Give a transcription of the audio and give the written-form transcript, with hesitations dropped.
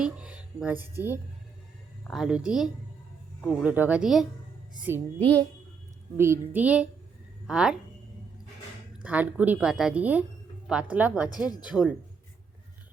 মাছ দিয়ে, আলু দিয়ে, কুমড়ো ডগা দিয়ে, সিম দিয়ে, বিন দিয়ে আর থানকুনি পাতা দিয়ে পাতলা মাছের ঝোল।